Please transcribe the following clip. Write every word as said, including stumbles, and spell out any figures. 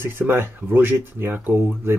Si chceme vložit nějakou.